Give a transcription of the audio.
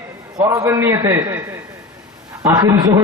ফরজের নিয়তে। আখির।